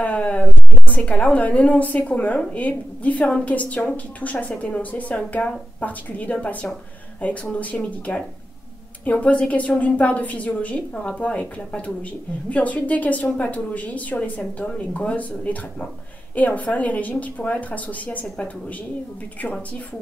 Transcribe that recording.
Dans ces cas-là, on a un énoncé commun et différentes questions qui touchent à cet énoncé. C'est un cas particulier d'un patient avec son dossier médical. Et on pose des questions d'une part de physiologie, en rapport avec la pathologie, puis ensuite des questions de pathologie sur les symptômes, les causes, les traitements. Et enfin, les régimes qui pourraient être associés à cette pathologie, au but curatif.